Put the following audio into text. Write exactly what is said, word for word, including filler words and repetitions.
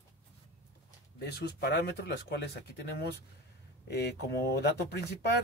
De sus parámetros, las cuales aquí tenemos eh, como dato principal.